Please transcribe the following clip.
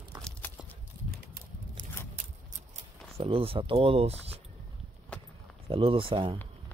Saludos a todos. Saludos a